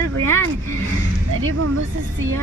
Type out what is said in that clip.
يعني تقريبا بس السيارة.